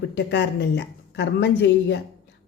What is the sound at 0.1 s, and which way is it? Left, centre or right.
A woman's voice, left.